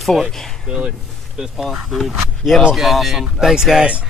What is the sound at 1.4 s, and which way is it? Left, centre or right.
Speech, centre.